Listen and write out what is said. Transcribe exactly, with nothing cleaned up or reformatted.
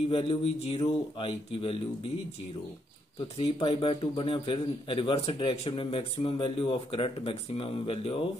Value भी zero, आई की value भी जीरो। तो three pi by two बने। फिर रिवर्स डायरेक्शन में maximum value of current, maximum value of।